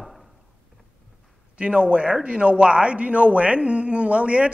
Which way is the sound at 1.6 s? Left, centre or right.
Right.